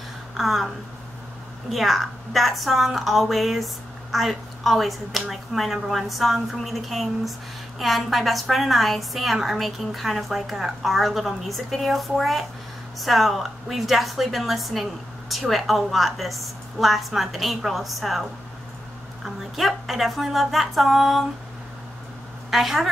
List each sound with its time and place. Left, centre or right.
0.4 s a woman's voice: centre
1.7 s a woman's voice: centre
19.2 s a woman's voice: centre
22.5 s a woman's voice: centre